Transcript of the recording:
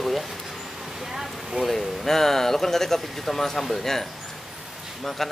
Bu ya? Ya, boleh. Nah, lo kan katanya kepincut sama sambelnya. Makan.